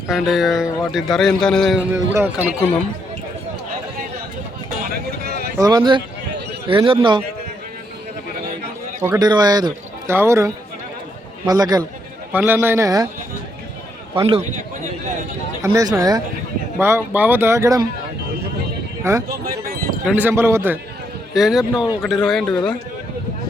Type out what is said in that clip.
And వాటి ధర ఎంత అనేది కూడా కనుక్కుందాం. మంది ఏం చెప్పినావు? 1.25. ఎవరు? మల్లకల్. పండ్లు అన్నీ అయినాయా? పండ్లు అన్నేసినాయా? బాబోతా గడం? రెండు చెంపలు పోతాయి. ఏం చెప్పినావు? 1.20 అంటే కదా.